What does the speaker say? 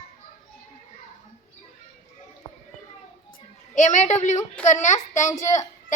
MAW करण्यास त्यांचे.